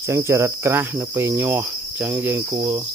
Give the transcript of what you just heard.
ចឹងចរិតក្រាស់នៅពេលញាស់អញ្ចឹងយើងគួរ។